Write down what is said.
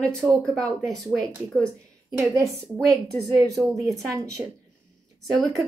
To talk about this wig because, you know, this wig deserves all the attention. So look at